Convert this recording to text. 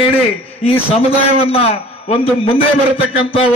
ನೀಡಿ ಈ ಸಮುದಾಯವನ್ನ ಒಂದು ಮುಂದೆ ಬರತಕ್ಕಂತ.